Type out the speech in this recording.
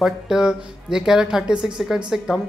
But ये कह रहा है 36 सेकंड से कम।